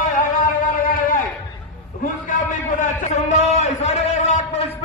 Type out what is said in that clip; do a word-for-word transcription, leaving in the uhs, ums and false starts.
All right, all right, all right, all right. Who's got me for that? Some noise. Right here, Rockford.